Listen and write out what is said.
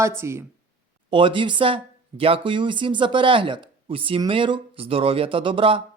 От і все. Дякую усім за перегляд. Усім миру, здоров'я та добра.